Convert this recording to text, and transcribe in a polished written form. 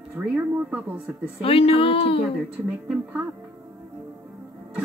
Three or more bubbles of the same color together to make them pop.